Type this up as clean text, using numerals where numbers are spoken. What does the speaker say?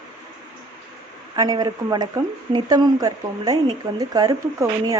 அனைவருக்கும் வணக்கம். நித்தமும் கற்போம்ல இன்னைக்கு வந்து கருப்பு கவுனி.